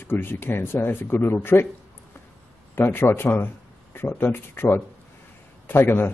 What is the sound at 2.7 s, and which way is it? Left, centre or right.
A man's voice, left.